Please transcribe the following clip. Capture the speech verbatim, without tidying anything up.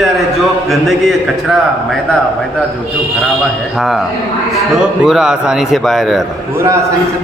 जो गंदगी है, कचरा, मैदा वैदा जो जो भरा हुआ है, हाँ, सब पूरा आसानी से बाहर रहता। पूरा आसानी से।